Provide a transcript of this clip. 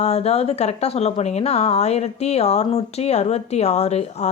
அதாவது கரெக்டாக சொல்ல போனீங்கன்னா 1666.